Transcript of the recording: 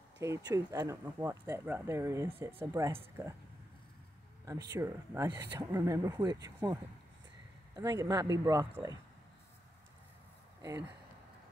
Tell you the truth, I don't know what that right there is. It's a brassica, I'm sure. I just don't remember which one. I think it might be broccoli. And